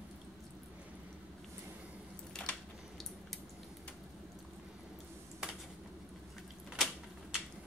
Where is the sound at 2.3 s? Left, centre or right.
Centre.